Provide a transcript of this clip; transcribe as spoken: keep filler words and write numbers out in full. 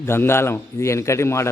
గంగాళం ఇది వెనకటి మోడల్.